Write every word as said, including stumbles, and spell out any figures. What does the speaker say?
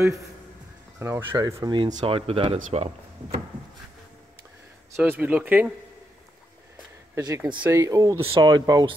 Roof, and I'll show you from the inside with that as well. So as we look in, as you can see, all the side bolts.